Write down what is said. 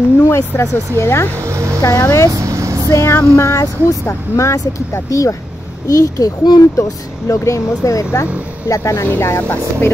Nuestra sociedad cada vez sea más justa, más equitativa y que juntos logremos de verdad la tan anhelada paz.